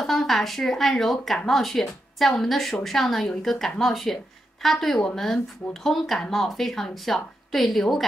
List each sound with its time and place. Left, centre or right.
0.0 s speech: centre